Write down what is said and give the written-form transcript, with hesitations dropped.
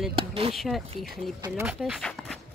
Zorrilla y Felipe López.